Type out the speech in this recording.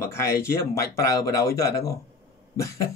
មួយខែជាមិនបាច់ប្រើបដ ாய் ទៅអាហ្នឹង។